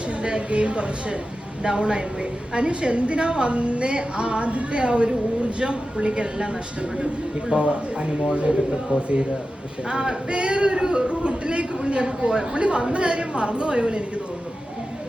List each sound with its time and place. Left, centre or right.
0.2 s a woman's voice: right
9.9 s male singing: right
10.3 s a woman's voice: right